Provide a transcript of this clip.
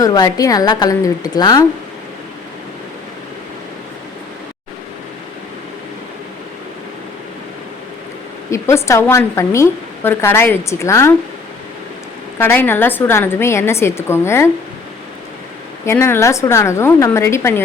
ஒரு வாட்டி நல்லா கலந்து விட்டுக்கலாம். இப்போ ஸ்டவ் ஆன் பண்ணி ஒரு கடாய் வச்சுக்கலாம். கடாய் நல்லா சூடானதுமே எண்ணெய் சேர்த்துக்கோங்க. எண்ணெய் நல்லா சூடானதும் நம்ம ரெடி பண்ணி